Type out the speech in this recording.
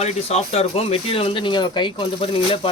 Quality சாஃப்டாக இருக்கும். Material வந்து நீங்கள் கைக்கு வந்து பாரு நீங்களே.